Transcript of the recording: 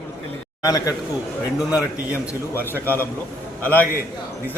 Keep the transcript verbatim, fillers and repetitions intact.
ఆనకట్టుకు రెండున్నర టీఎంసీలు వర్షాకాలంలో, అలాగే నిజాం.